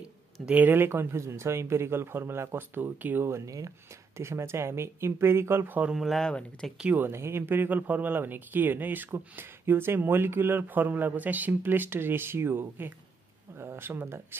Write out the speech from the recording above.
धेरैले कन्फ्युज हुन्छ empirical formula कस्तो हो, के हो भन्ने, होइन। त्यसैमा चाहिँ हामी इम्पेरिकल फर्मुला भनेको चाहिँ के हो भन्दाखेरि, इम्पेरिकल फर्मुला भनेको के हो भने यसको यो चाहिँ मोलिकुलर फर्मुलाको चाहिँ सिम्पलेस्ट रेसियो हो के, सबभन्दा।